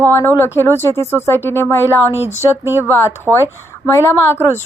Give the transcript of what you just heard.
હોવાનું લખેલું, જેથી સોસાયટીની મહિલાઓની ઇજ્જતની વાત હોય મહિલામાં આક્રોશ.